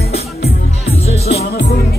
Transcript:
Say so I'm a